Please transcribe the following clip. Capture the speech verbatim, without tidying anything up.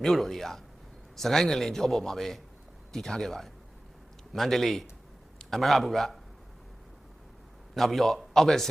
မြို့တော်တွေဟာ စကိုင်းငလင်ကြောပေါ်မှာပဲ တည်ထားခဲ့ပါတယ်။ မန္တလေး၊ အမရပူရ၊ နောက်ပြီးတော့ အောက်ဘက်